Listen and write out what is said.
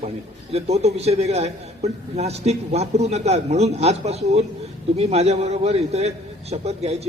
पाणी, म्हणजे तो तो विषय वेगळा आहे, पण प्लास्टिक वापरू नका. म्हणून आजपासून तुम्ही माझ्याबरोबर इथे शपथ घ्यायची.